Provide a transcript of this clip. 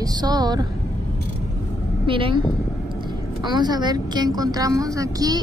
Visor. Miren, vamos a ver qué encontramos aquí.